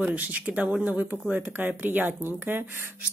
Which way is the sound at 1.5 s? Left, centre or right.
Right.